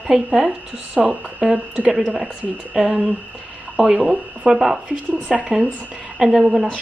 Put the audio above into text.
Paper to soak, to get rid of excess oil for about 15 seconds, and then we're gonna